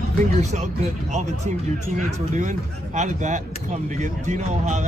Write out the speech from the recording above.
Finger soak that all your teammates were doing. How did that come together? Do you know how